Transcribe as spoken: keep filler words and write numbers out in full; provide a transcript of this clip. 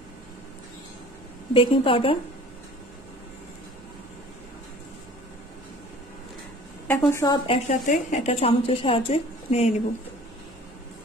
Baking powder. এখন সব একসাথে একটা চামচের সাহায্যে নিয়ে নেব।